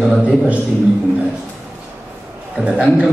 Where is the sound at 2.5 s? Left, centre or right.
Centre.